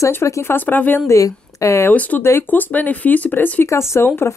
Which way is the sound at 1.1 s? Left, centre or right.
Left.